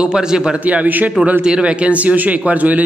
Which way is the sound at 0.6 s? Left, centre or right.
Right.